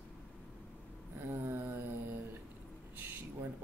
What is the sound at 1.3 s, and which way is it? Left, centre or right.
Speech, right.